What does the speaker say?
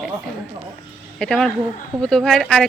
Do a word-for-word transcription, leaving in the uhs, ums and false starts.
এটা আমার ফুফুতো ভাইয়ের আরেক।